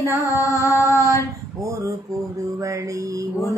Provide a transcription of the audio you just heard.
நான் ஒரு புது வழி.